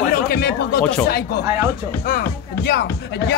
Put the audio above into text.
Bro, que me pongo 8. Psycho. Ah, era 8. Ah, ya.